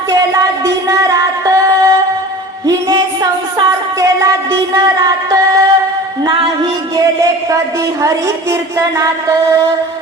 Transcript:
केला दिन रात, हिने संसार केला दिन रात, नाही गेले कधी हरी कीर्तनात.